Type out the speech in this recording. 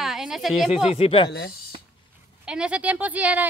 En ese tiempo, Sí, pero En ese tiempo sí era.